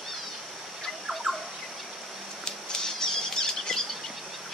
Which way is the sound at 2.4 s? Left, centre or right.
Centre.